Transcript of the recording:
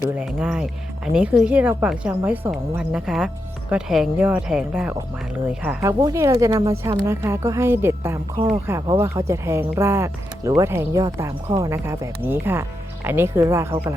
ดูแลง่าย อันนี้คือที่เราปักชำไว้ 2 วันนะคะ ก็แทงยอดแทงรากออกมาเลยค่ะ ผักบุ้งที่เราจะนำมาชำนะคะ ก็ให้เด็ดตามข้อค่ะ เพราะว่าเขาจะแทงรากหรือว่าแทงยอดตามข้อนะคะ แบบนี้ค่ะ อันนี้คือรากเขากำลัง